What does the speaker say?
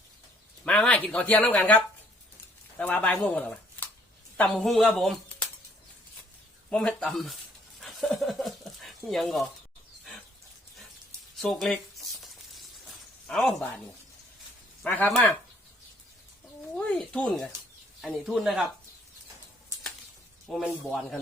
มามากินข้าวเที่ยงน้ำกันครับ แต่ว่าบ่ายโมงแล้วนะ ตำหุ่งครับผม ว่าไม่ตำ อิหยังก่อ โซกเล็ก เอาบาทนี่ มาครับมา โอ้ยทุ่นกันอันนี้ทุ่นนะครับ ว่ามันบอนข